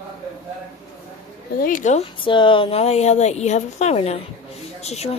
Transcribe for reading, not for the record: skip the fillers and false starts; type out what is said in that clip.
So there you go. So now that you have that, you have a flower now. So.